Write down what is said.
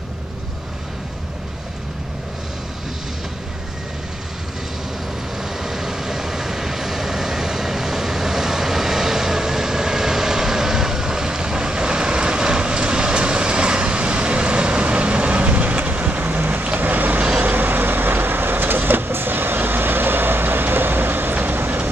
(no speech)